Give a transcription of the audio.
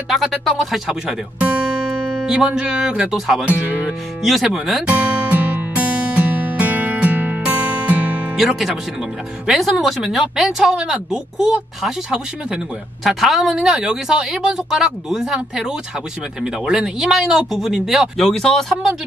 아까 뗐던 거 다시 잡으셔야 돼요. 2번 줄, 그다음 또 4번 줄. 이어서 해보면은 이렇게 잡으시는 겁니다. 왼손 보시면요, 맨 처음에만 놓고 다시 잡으시면 되는 거예요. 자, 다음은요, 여기서 1번 손가락 놓은 상태로 잡으시면 됩니다. 원래는 E 마이너 부분인데요, 여기서 3번 줄이